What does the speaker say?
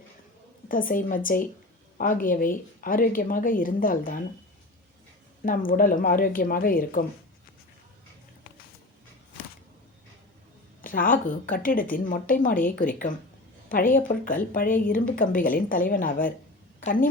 தசை, மஜ்ஜை ஆகியவை ஆரோக்கியமாக இருந்தால்தான் நம் உடலும் ஆரோக்கியமாக இருக்கும். ராகு கட்டிடத்தின் மொட்டை மாடியை குறிக்கும். பழைய பொருட்கள், பழைய இரும்பு கம்பிகளின் தலைவனாவர். கன்னி.